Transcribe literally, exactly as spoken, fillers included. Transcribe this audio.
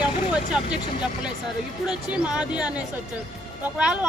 ఎవరు వచ్చి అబ్జెక్షన్ చెప్పలేదు సార్. ఇప్పుడు వచ్చి మాది అనేసి వచ్చారు. ఒకవేళ.